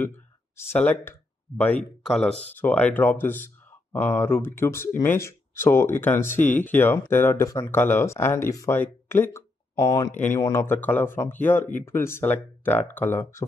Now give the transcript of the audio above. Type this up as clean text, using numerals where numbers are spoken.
Select by colors. So I drop this Rubik's Cube image. So you can see here there are different colors, and if I click on any one of the color from here, it will select that color. So